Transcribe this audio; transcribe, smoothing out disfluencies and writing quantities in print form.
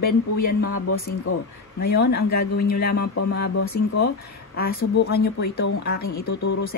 Po yan mga bossing ko. Ngayon, ang gagawin nyo lamang po mga bossing ko, subukan nyo po itong aking ituturo sa